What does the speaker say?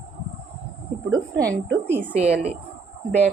ఇప్పుడు ఫ్రంట్ తీసేయాలి. బ్యాక్.